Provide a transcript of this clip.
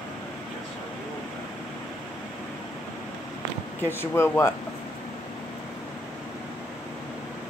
I guess I will then. Guess you will what?